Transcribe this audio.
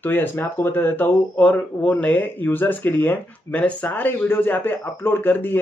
तो यस, मैं आपको बता देता हूँ, और वो नए यूजर्स के लिए मैंने सारे वीडियोज यहाँ पे अपलोड कर दिए।